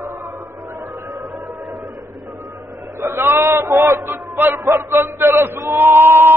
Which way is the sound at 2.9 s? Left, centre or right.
Right.